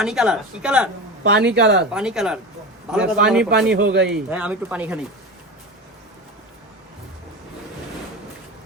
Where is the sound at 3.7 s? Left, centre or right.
Right.